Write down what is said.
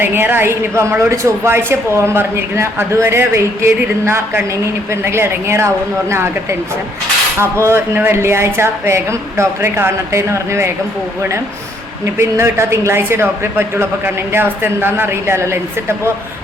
ഇടങ്ങേറായി. ഇനിയിപ്പോൾ നമ്മളോട് ചൊവ്വാഴ്ച പോകാൻ പറഞ്ഞിരിക്കുന്നത്. അതുവരെ വെയിറ്റ് ചെയ്തിരുന്ന കണ്ണിന് ഇനിയിപ്പോൾ എന്തെങ്കിലും ഇടങ്ങേറാവുമെന്ന് പറഞ്ഞാൽ ആകെ ടെൻഷൻ. അപ്പോൾ ഇന്ന് വെള്ളിയാഴ്ച വേഗം ഡോക്ടറെ കാണട്ടെ എന്ന് പറഞ്ഞ് വേഗം പോവുകയാണ്. ഇനിയിപ്പോൾ ഇന്ന് വിട്ടാൽ തിങ്കളാഴ്ച ഡോക്ടറെ പറ്റുള്ളൂ. അപ്പോൾ കണ്ണിന്റെ അവസ്ഥ എന്താണെന്ന് അറിയില്ലല്ലോ. ലെൻസ് ഇട്ടപ്പോൾ